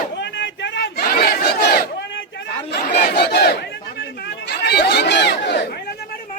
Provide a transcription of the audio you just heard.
கோணேச்சரம். கோணேச்சரம். மயிலந்தமடு.